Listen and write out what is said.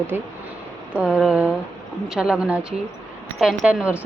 होते. तर आमच्या लग्नाची 10th anniversary.